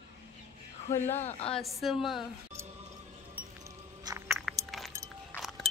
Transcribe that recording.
खुला आसमां।